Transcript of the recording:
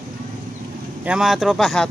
Yan mga tropa,